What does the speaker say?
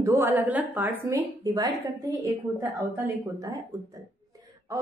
दो अलग अलग पार्ट्स में डिवाइड करते हैं, एक होता है अवतल, एक होता है उत्तल।